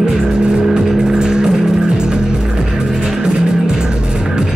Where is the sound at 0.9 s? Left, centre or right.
Right.